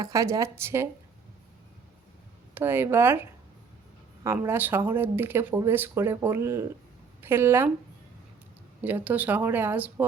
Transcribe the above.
দেখা যাচ্ছে। তো এবার আমরা শহরের দিকে প্রবেশ করে ফেললাম। যত শহরে আসবো।